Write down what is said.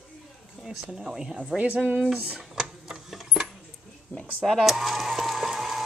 Okay, so now we have raisins. Mix that up.